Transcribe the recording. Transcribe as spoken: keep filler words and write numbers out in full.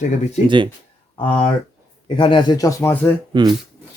টাকা বেচি। জি। আর এখানে আছে চশমা আছে। হুম।